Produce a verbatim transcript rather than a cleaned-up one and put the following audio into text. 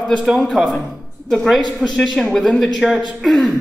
The stone coffin. The grave's position within the church.